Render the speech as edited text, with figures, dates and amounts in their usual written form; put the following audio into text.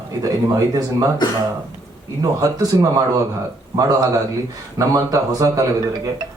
ಇದು ನಿಮ್ಮ ಐದನೇ ಸಿನಿಮಾ. ನಿಮ್ಮ ಇನ್ನೂ 10 ಸಿನಿಮಾ ಮಾಡೋ ಹಾಗಾಗಲಿ ನಮ್ಮಂಥ ಹೊಸ ಕಲಾವಿದರಿಗೆ.